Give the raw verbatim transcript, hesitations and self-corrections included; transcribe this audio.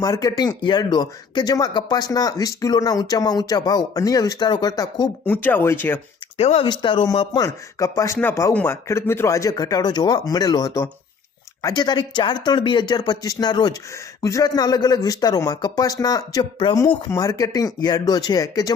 Marketing યાર્ડો કે જેમાં કપાસના વીસ કિલોના ઊંચામાં ઊંચા ભાવ અન્ય વિસ્તારો કરતાં ખૂબ ઊંચા હોય છે, તેવા વિસ્તારોમાં પણ કપાસના ભાવમાં ખેડૂત મિત્રો આજે ઘટાડો જોવા મળેલો હતો. આજે તારીખ ચાર ત્રણ બે હજાર પચીસના રોજ ગુજરાતના અલગ અલગ વિસ્તારોમાં કપાસના જે પ્રમુખ માર્કેટિંગ યાર્ડો છે કે જેમાં